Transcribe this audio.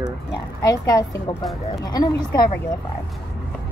Yeah, I just got a single burger. Yeah, and then we just got a regular fry.